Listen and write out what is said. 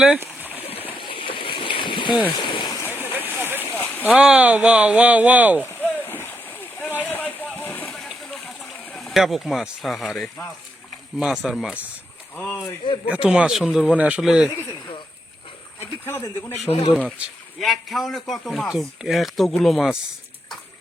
হ্যাঁ, wow wow wow, ব্যাপক মাছ। হা রে, মাছ আর মাছ, এত মাছ সুন্দরবনে আসলে সুন্দর মাছ, এতগুলো মাছ।